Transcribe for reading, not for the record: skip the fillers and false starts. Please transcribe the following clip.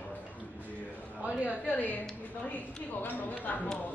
哦，你对哩，伊讲去五间无去查埔。